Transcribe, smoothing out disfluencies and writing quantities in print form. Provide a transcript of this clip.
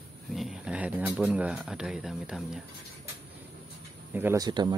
Nih lehernya pun nggak ada hitam-hitamnya. Ini kalau sudah